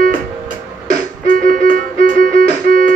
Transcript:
(no speech)